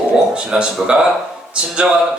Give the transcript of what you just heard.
신랑 신부가 진정한.